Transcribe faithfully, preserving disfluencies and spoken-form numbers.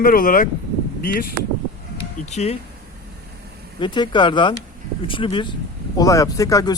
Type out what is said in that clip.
Çember olarak bir, iki ve tekrardan üçlü bir olay yaptı. Tekrar göstereyim.